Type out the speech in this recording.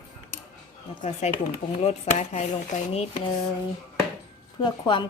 แล้วก็ใส่ผงปรุงรสฟ้าไทยลงไปนิดนึง เพื่อความ